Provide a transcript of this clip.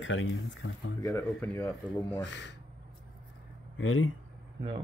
Cutting you, it's kind of fun. We got to open you up a little more. Ready? No.